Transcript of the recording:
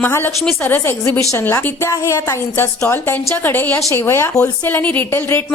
महालक्ष्मी सरस एक्झिबिशनला. तिथे आहे या ताईंचा स्टॉल. त्यांच्याकडे या शेवया होलसेल आणि रिटेल रेट.